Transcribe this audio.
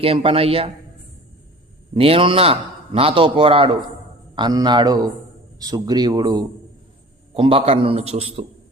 నీకేం పనయ్యా, నేనున్నా, నాతో పోరాడు అన్నాడు సుగ్రీవుడు కుంభకర్ణుని చూస్తూ.